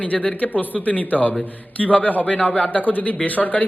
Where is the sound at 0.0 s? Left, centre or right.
Left.